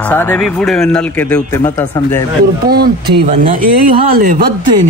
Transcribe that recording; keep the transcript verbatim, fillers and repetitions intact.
साडे भी बूढ़े नलके दे उत्ते मता समझाए। कुर्बान थी वना यही हाल है वधे।